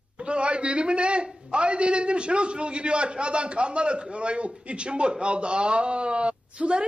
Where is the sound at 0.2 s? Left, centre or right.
Right.